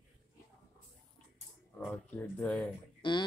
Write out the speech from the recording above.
Like your dad.